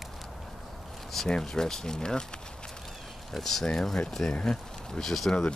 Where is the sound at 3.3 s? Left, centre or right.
Centre.